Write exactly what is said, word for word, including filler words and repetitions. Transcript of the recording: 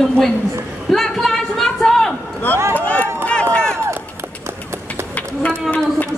Wins. Black Lives Matter! Black Lives Matter! Does anyone else want to